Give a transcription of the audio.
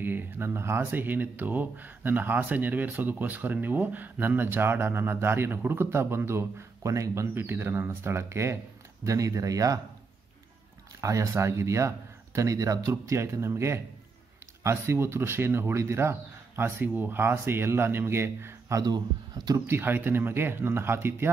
ನನ್ನ ಆಸೆ ಏನಿತ್ತು, ನನ್ನ ಆಸೆ ನೆರವೇರಿಸೋದಕ್ಕೋಸ್ಕರ ನೀವು ನನ್ನ ಜಾಡ, ನನ್ನ ದಾರಿಯನ್ನು ಹುಡುಕುತ್ತಾ ಬಂದು ಕೊನೆಗೆ ಬಂದುಬಿಟ್ಟಿದ್ದೀರ ನನ್ನ ಸ್ಥಳಕ್ಕೆ. ದಣಿದಿರಯ್ಯ, ಆಯಾಸ ಆಗಿದೆಯಾ, ತಣಿದಿರಾ, ತೃಪ್ತಿ ಆಯಿತು ನಿಮಗೆ? ಹಸಿವು ತೃಷೆಯನ್ನು ಉಳಿದಿರಾ? ಹಸಿವು ಆಸೆ ಎಲ್ಲ ನಿಮಗೆ ಅದು ತೃಪ್ತಿ ಆಯಿತು ನಿಮಗೆ ನನ್ನ ಆತಿಥ್ಯ?